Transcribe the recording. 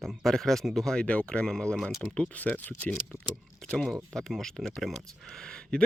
Там перехресна дуга йде окремим елементом. Тут все суцільне. Тобто в цьому етапі можете не прийматися.